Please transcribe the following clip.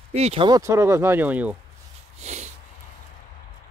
Így, ha mocorog, az nagyon jó.